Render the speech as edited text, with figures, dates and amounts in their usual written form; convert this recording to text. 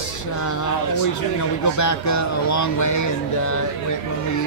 Always, you know, we go back a long way, and when we